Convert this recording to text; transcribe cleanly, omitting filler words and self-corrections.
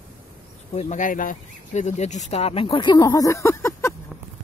Poi magari vedo di aggiustarla in qualche modo.